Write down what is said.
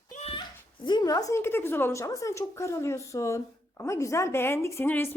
Zümra, seninki de güzel olmuş ama sen çok karalıyorsun. Ama güzel, beğendik. Senin resmin.